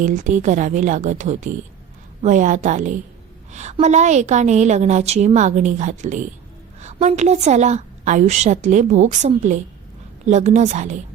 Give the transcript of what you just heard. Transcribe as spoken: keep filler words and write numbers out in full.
ती करावी लागत होती. वयात आले. मला एकाने लग्नाची मागणी घातली. म्हटलं चला, आयुष्यातले भोग संपले. लग्न झाले.